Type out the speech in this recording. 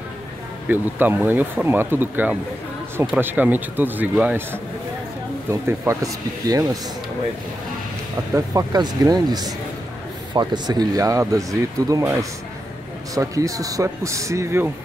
Pelo tamanho e formato do cabo. São praticamente todos iguais. Então tem facas pequenas, até facas grandes, facas serrilhadas e tudo mais. Só que isso só é possível.